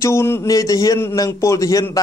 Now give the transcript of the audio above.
ជូននាយទាហាននិងពលទាហាន។